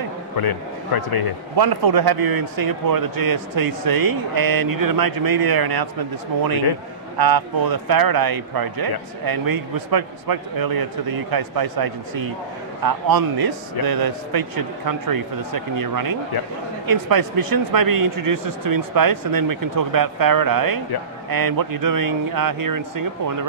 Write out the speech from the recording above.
Brilliant. Great to be here. Wonderful to have you in Singapore at the GSTC, and you did a major media announcement this morning for the Faraday project. Yep. And we spoke earlier to the UK Space Agency on this. Yep. They're the featured country for the second year running. Yep. InSpace Missions, maybe introduce us to InSpace, and then we can talk about Faraday and what you're doing here in Singapore and the